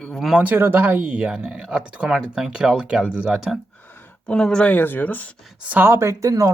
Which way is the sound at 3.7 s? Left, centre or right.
Left.